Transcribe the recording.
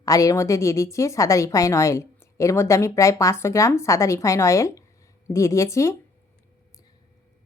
আর এর মধ্যে দিয়ে দিচ্ছি সাদা রিফাইন অয়েল। এর মধ্যে আমি প্রায় 500 গ্রাম সাদা রিফাইন অয়েল দিয়ে দিয়েছি।